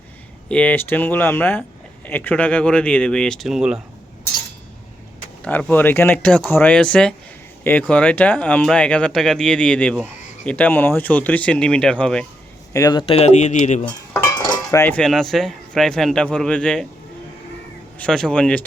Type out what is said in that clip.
এই স্ট্যান্ডগুলো আমরা 100 টাকা করে দিয়ে দেবো এই স্ট্যান্ডগুলো। তারপর এখানে একটা খড়াই আছে, এই কড়াইটা আমরা 1000 টাকা দিয়ে দিয়ে দেবো। এটা মনে হয় 34 সেন্টিমিটার হবে, 1000 টাকা দিয়ে দিয়ে দেবো। ফ্রাই প্যান আছে, ফ্রাই প্যানটা পড়বে যে 650।